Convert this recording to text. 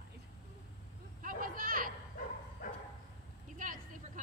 How was that? He's got super.